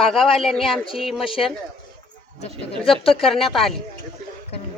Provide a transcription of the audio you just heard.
भागावाल्यांनी आमची मशीन जप्त करण्यात आली.